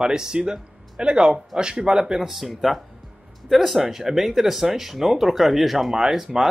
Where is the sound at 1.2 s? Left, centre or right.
Centre.